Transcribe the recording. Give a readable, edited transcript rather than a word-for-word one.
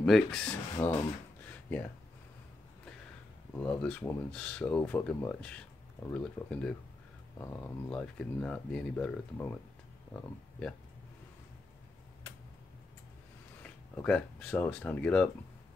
Mixx. Yeah. Love this woman so fucking much. I really fucking do. Life could not be any better at the moment. Yeah. Okay, so it's time to get up.